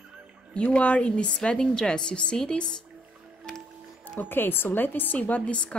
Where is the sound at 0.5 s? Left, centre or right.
Left.